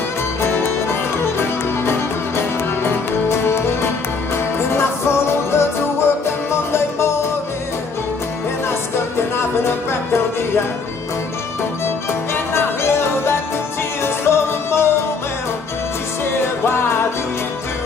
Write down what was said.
And I followed her to work that Monday morning, and I stuck the knife in her back down the alley. And I held back the tears for a moment. She said, "Why do you do